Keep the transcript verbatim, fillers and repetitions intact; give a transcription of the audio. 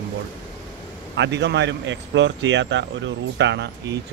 അധികമാരും explore ചെയ്യാത്ത ഒരു റൂട്ടാണ് ഈ.